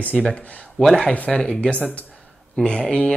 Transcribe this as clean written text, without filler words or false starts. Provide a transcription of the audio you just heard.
هيسيبك ولا هيفارق الجسد نهائيا.